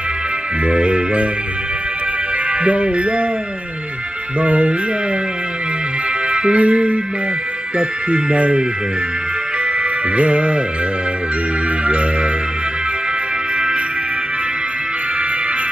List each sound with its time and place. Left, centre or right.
0.7 s jingle bell: right
2.6 s speech: right
4.4 s speech: right
6.3 s music: right
7.7 s speech: right
10.1 s music: right
11.8 s speech: right